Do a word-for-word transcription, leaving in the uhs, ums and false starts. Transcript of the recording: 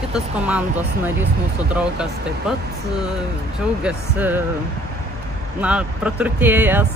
Kitas komandos narys, mūsų draugas, taip pat džiaugiasi, na, praturtėjęs.